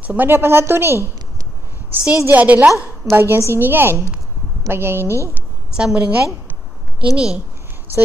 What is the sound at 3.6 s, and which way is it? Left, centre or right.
A woman's voice, right.